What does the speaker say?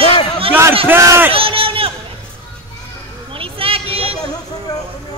You got it, Pat! No, no, no. 20 seconds.